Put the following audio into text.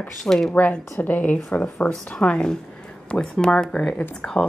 Actually read today for the first time with Margaret. It's called